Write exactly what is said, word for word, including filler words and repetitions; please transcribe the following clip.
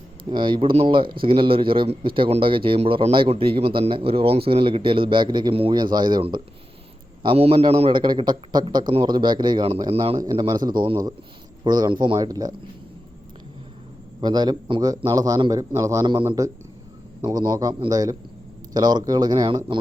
ഇവിടുന്നുള്ള സിഗ്നലിലൊരു ചെറിയ മിസ്റ്റേക്ക് ഉണ്ടാക്കുകയോ ചെയ്യുമ്പോൾ റണ്ണായിക്കൊണ്ടിരിക്കുമ്പോൾ തന്നെ ഒരു റോങ് സിഗ്നൽ കിട്ടിയാൽ ഇത് ബാക്കിലേക്ക് മൂവ് ചെയ്യാൻ സാധ്യതയുണ്ട്. ആ മൂവ്മെൻറ്റാണ് നമ്മൾ ഇടയ്ക്കിടയ്ക്ക് ടക്ക് ടക്ക് ടക്ക് എന്ന് പറഞ്ഞ് ബാക്കിലേക്ക് കാണുന്നത് എന്നാണ് എന്റെ മനസ്സിൽ തോന്നുന്നത്. ഇപ്പോഴത് കൺഫേം ആയിട്ടില്ല. അപ്പോൾ എന്തായാലും നമുക്ക് നാളെ സാധനം വരും. നാളെ സാധനം വന്നിട്ട് നമുക്ക് നോക്കാം. എന്തായാലും ചില വർക്കുകൾ ഇങ്ങനെയാണ് നമ്മൾ.